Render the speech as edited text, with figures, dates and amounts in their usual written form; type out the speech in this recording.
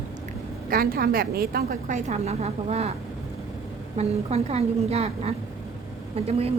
การทำแบบนี้ต้องค่อยๆทำนะคะ เพราะว่า มันค่อนข้างยุ่งยากนะ มันจะไม่